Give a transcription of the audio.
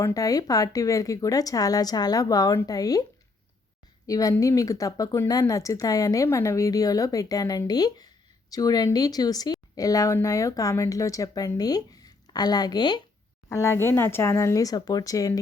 బాగుంటాయి. పార్టీ వేర్కి కూడా చాలా చాలా బాగుంటాయి. ఇవన్నీ మీకు తప్పకుండా నచ్చుతాయనే మన వీడియోలో పెట్టానండి. చూడండి, చూసి ఎలా ఉన్నాయో కామెంట్లో చెప్పండి. అలాగే నా ఛానల్ని సపోర్ట్ చేయండి.